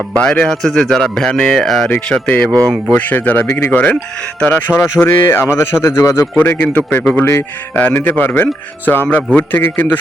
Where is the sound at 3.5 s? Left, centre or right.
Left.